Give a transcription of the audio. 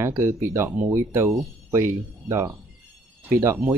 គឺ2ដក1ទៅ2ដក2ដក1។